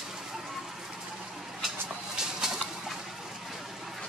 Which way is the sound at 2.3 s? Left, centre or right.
Centre.